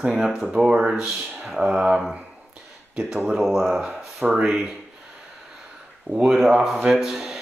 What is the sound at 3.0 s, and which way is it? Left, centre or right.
Speech, centre.